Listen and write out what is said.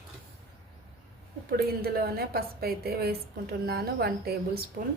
ఇప్పుడు ఇందులోనే పసుపు అయితే వేసుకుంటున్నాను, 1 టేబుల్ స్పూన్.